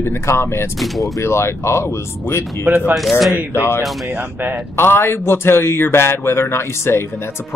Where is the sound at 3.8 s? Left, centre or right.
Centre.